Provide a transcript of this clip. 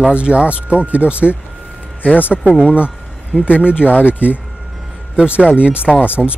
Pilares de aço, então aqui deve ser essa coluna intermediária aqui, deve ser a linha de instalação dos